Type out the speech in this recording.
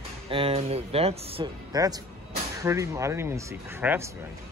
And that's pretty, I didn't even see Craftsman.